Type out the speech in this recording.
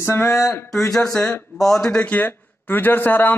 इसमें ट्वीजर से बहुत ही देखिए, ट्वीजर से आराम।